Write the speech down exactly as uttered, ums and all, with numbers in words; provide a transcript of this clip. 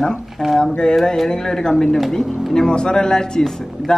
നമുക്ക് ഏത് ഏതെങ്കിലും ഒരു കമ്പനിന്റെ മതി. പിന്നെ മൊസറല്ല ചീസ്. ഇതാണ്.